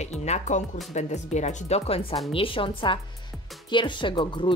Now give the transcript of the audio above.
I na konkurs będę zbierać do końca miesiąca 1 grudnia.